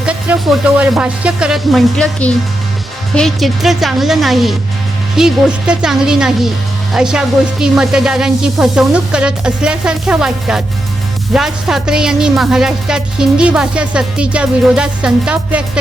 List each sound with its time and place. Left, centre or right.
0.0 s speech: centre